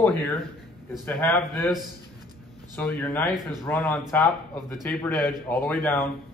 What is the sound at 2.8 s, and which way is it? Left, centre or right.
Speech, centre.